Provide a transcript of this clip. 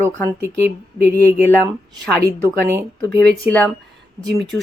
ওখান থেকে বেরিয়ে গেলাম শাড়ির দোকানে। তো ভেবেছিলাম জিমিচু।